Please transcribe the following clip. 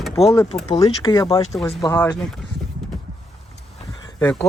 Полички є, бачите, ось багажник.